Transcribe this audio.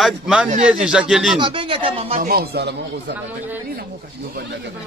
Mamiezi Jacqueline.